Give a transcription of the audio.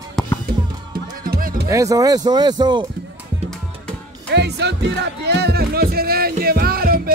Eso, eso, eso. ¡Ey, son tirapiedras! ¡No se dejen llevar, hombre!